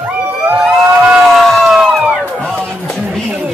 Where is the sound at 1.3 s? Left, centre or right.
Centre.